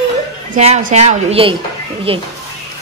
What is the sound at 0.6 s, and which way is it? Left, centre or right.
Speech, right.